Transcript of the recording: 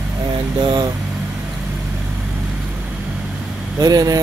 And let in.